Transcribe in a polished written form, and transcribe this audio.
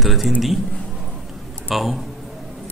30 دي اهو.